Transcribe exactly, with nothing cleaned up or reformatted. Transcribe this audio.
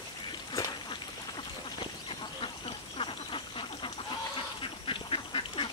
(no speech)